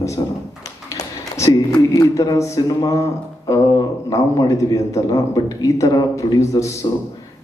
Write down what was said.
Sir. C, ಈ ಥರ cinema ನಾವು ಮಾಡಿದ್ದೀವಿ ಅಂತಲ್ಲ, ಬಟ್ ಈ ಥರ ಪ್ರೊಡ್ಯೂಸರ್ಸು.